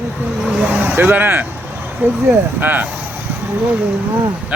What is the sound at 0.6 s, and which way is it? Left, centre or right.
Vehicle, centre.